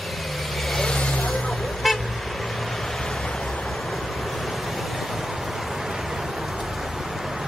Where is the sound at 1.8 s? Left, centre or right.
Centre.